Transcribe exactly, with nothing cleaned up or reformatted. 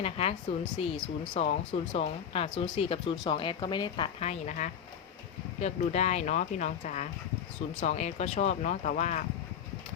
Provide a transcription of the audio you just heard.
นะคะ ศูนย์ สี่ ศูนย์ สอง ศูนย์ สองอ่าศูนย์ สี่ กับ ศูนย์ สอง แอดก็ไม่ได้ตัดให้นะคะ เลือกดูได้เนาะพี่น้องจ๋า ศูนย์ สอง แอดก็ชอบเนาะแต่ว่า